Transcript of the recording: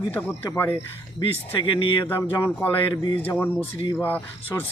করতে পারে, বীজ থেকে নিয়ে যেমন কলাইয়ের বীজ, যেমন মুসরি বা সরষে।